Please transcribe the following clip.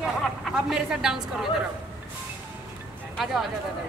आप मेरे साथ डांस करो, इधर आओ, आ जाओ आ जाओ दादा।